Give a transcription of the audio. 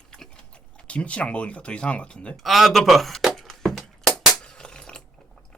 김치랑 먹으니까 더 이상한 것 같은데? 아, 덮어.